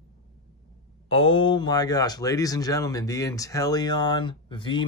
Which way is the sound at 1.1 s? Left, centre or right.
Centre.